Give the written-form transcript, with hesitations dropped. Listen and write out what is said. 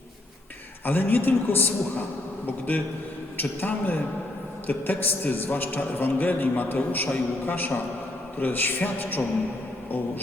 Ale nie tylko słucha, bo gdy czytamy te teksty, zwłaszcza Ewangelii Mateusza i Łukasza, które świadczą o